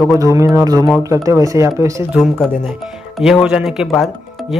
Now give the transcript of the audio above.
को zoom in और zoom out करते हैं वैसे यहाँ पे इसे जूम कर देना है। ये हो जाने के बाद ये।